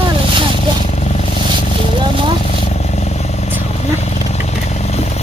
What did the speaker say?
Là sao chứ? Là mà.